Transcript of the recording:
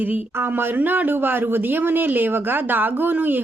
ఆ మరునాడు వారు ఉదయమునే లేవగా దాగోను.